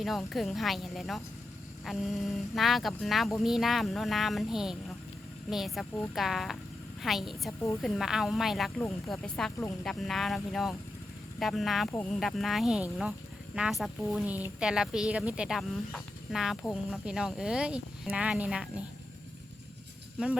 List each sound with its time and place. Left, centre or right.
0.0 s speech: centre
20.1 s speech: centre